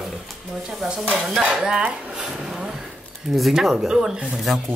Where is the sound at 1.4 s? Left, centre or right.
Centre.